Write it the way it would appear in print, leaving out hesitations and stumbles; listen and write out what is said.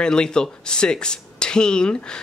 Lethal 16.